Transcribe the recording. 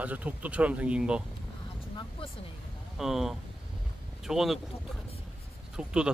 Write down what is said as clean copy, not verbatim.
저 독도처럼 생긴 거. 아, 중앙버스네 이거. 어. 저거는 독도같이 생겼어. 독도다.